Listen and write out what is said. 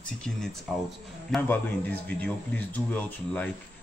Taking it out. Find value in this video, please do well to like.